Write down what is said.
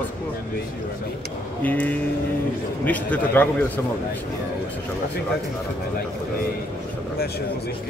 I ništa, to je to, drago mi je da sam ovdje, mislim, uvek sam želeo da se vratim, naravno, tako da, šta drago.